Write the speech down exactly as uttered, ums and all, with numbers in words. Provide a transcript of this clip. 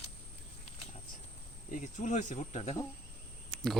আচ্ছা, এই কি চুল হয়েছে ভুট্টার, দেখো।